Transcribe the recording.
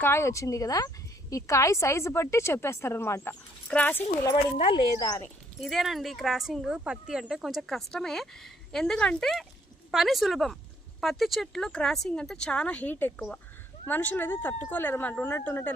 కాయ వచ్చింది కదా, ఈ కాయ సైజు బట్టి చెప్పేస్తారనమాట క్రాసింగ్ నిలబడిందా లేదా అని. ఇదేనండి క్రాసింగ్. పత్తి అంటే కొంచెం కష్టమే, ఎందుకంటే పని సులభం. పత్తి చెట్టులో క్రాసింగ్ అంటే చాలా హీట్ ఎక్కువ, మనుషులు అయితే తట్టుకోలేరు అన్నమాట. ఉన్నట్టు.